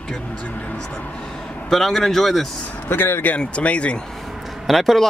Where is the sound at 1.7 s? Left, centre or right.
Centre.